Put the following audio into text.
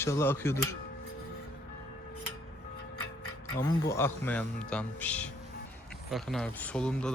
İnşallah akıyordur. Ama bu akmayandanmış. Bakın abi solumda.